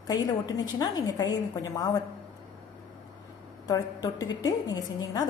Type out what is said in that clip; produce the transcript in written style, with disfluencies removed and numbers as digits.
கையில் ஒட்டுனுச்சுன்னா நீங்கள் கையில் கொஞ்சம் மாவை தொட்டுக்கிட்டு நீங்கள் செஞ்சீங்கன்னா அது.